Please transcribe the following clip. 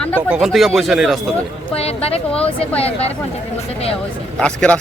কখন থেকে বইছেন এই রাস্তাতে? কয়েকবারে কোয়া হয়েছে, কয়েকবারে পঞ্চায়েতের মধ্যে দেওয়া হয়েছে। আজকে।